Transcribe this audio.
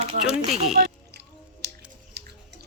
쫀디기.